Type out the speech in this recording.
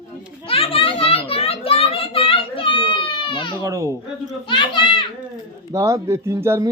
বন্ধ করো। দাঁড়া, 3-4 মিনিট।